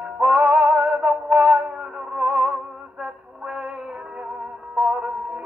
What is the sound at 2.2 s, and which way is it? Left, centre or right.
Music, centre.